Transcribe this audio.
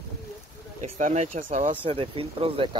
Están hechas a base de filtros de café.